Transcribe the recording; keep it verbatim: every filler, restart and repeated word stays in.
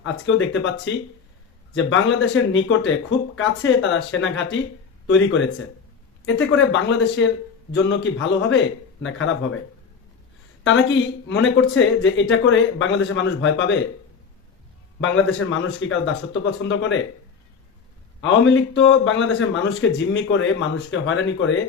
আজকেও দেখতে পাচ্ছি যে বাংলাদেশের নিকটে খুব কাছে তারা সেনাঘাঁটি তৈরি করেছে। এতে করে বাংলাদেশের জন্য কি ভালো হবে না খারাপ হবে? তারা কি মনে করছে যে এটা করে বাংলাদেশের মানুষ ভয় পাবে? বাংলাদেশের মানুষ কি কারো দাসত্ব পছন্দ করে? আওয়ামী লীগ তো বাংলাদেশের মানুষকে জিম্মি করে, মানুষকে হয়রানি করে।